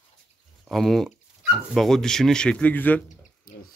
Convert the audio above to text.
Ama bak o dişinin şekli güzel.